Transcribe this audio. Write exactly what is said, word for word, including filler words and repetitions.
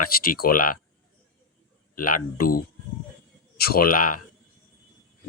পাঁচটি কলা, লাড্ডু, ছোলা।